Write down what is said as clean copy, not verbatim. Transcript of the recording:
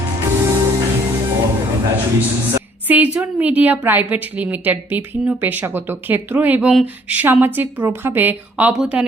Congratulations. সেইজন media private limited বিভিন্ন পেশাগত ক্ষেত্র এবং সামাজিক প্রভাবে অবদান।